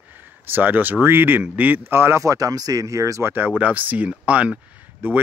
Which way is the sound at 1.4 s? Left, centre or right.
Right.